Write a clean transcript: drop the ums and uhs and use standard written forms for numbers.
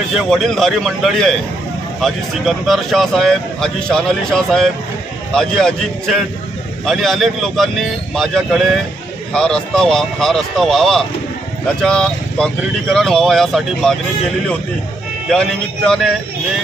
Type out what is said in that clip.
जे वडीलधारी मंडळी आहे, हाजी सिकंदर शाह साहेब, हाजी शान अली शाह साहेब, हाजी अजित शेठ आणि अनेक लोकांनी माझ्याकडे हा रस्ता व्हावा, त्याच्या कॉन्क्रिटीकरण व्हावा यासाठी मागणी केलेली होती. त्यानिमित्ताने मी.